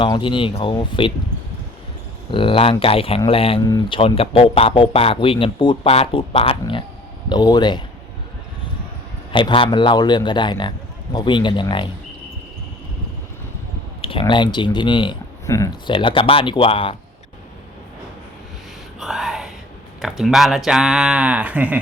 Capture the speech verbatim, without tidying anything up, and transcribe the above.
องๆที่นี่เขาฟิต ร่างกายแข็งแรงชนกับโปปาโปปากวิ่งกันปูดปาดปูดปาดอย่างเงี้ยดูเลย ให้ภาพมันเล่าเรื่องก็ได้นะว่าวิ่งกันยังไง แข็งแรงจริงที่นี่ เสร็จแล้วกลับบ้านดีกว่า กลับถึงบ้านแล้วจ้า